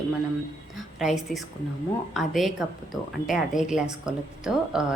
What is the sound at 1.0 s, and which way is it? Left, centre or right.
A woman's voice, centre.